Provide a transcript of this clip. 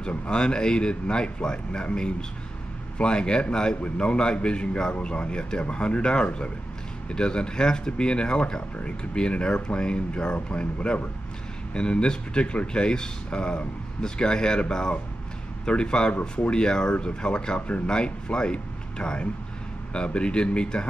Of unaided night flight, and that means flying at night with no night vision goggles on. You have to have 100 hours of it. It doesn't have to be in a helicopter. It could be in an airplane, gyroplane, whatever. And in this particular case, this guy had about 35 or 40 hours of helicopter night flight time, but he didn't meet the